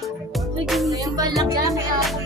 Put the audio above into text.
Ay, gumising ba lang?